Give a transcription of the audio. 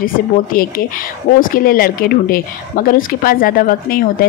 से बोलती है कि वो उसके लिए लड़के ढूंढे, मगर उसके पास ज़्यादा वक्त नहीं होता है।